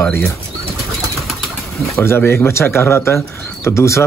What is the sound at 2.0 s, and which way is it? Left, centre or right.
Speech, left.